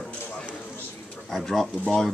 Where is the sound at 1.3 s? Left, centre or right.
Centre.